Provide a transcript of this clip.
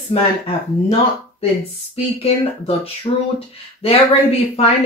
Man have not been speaking the truth. They are going to be finding